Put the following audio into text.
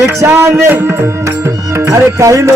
भिक्षांदे. अरे काही लोक.